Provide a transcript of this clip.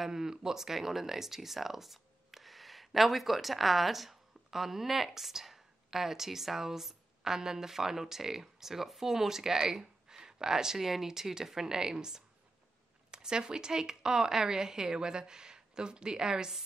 what's going on in those two cells. Now we've got to add our next two cells and then the final two. So we've got four more to go, but actually only two different names. So if we take our area here where the air is